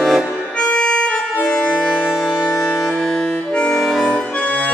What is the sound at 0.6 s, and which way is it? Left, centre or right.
Harmonica, left.